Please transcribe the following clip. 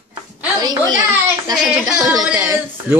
What do you mean? That $100 right there. You